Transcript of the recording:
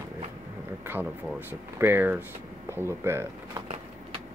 Carnivores, bears, polar bear.